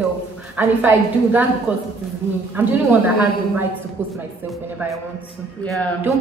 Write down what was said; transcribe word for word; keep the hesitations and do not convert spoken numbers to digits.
And if I do, that's because it is me. I'm the only one that has the right to post myself whenever I want to. Yeah. Don't.